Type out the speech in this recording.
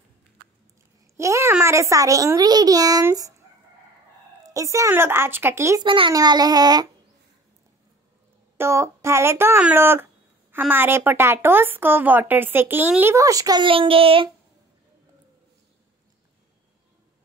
ये है हमारे सारे इंग्रेडिएंट्स। इससे हम लोग आज कटलीस बनाने वाले हैं। तो पहले तो हम लोग हमारे पोटैटोस को वाटर से क्लीनली वॉश कर लेंगे।